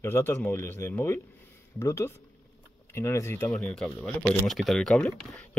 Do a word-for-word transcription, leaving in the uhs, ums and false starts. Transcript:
Los datos móviles del móvil, Bluetooth, y no necesitamos ni el cable, ¿vale? Podríamos quitar el cable.